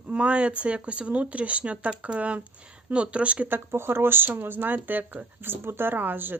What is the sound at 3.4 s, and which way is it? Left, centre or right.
Speech, right.